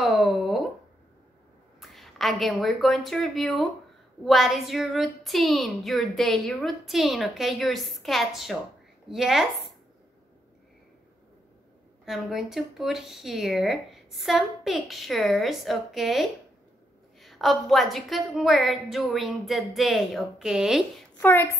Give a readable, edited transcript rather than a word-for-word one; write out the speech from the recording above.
So, again, we're going to review what is your routine, your daily routine, okay? Your schedule, yes? I'm going to put here some pictures, okay, of what you could wear during the day, okay? For